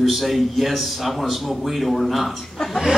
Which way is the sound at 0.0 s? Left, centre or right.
Centre.